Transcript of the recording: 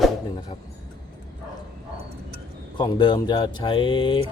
นิดหนึ่งนะครับ ของเดิมจะใช้